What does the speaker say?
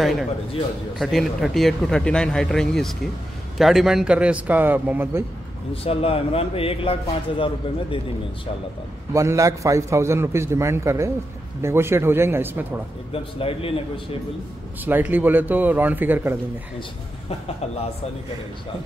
ऊपर है। जी हाँ। 38 to 39 height रहेंगी इसकी। क्या डिमांड कर रहे हैं इसका मोहम्मद भाई? इंशाल्लाह इमरान पे 1,05,000 रुपये में दे देंगे इंशाल्लाह ताला। 1,05,000 रुपीज़ डिमांड कर रहे हैं, नेगोशिएट हो जाएगा इसमें थोड़ा? एकदम slightly negotiable. Slightly बोले तो राउंड फिगर कर देंगे। अल्लाह आसानी करे इंशाल्लाह।